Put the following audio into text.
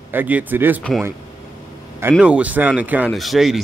I get to this point, I knew it was sounding kind of shady.